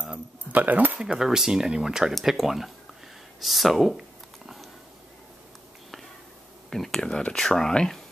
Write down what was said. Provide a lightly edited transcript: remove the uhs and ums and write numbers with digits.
But I don't think I've ever seen anyone try to pick one. So, I'm going to give that a try.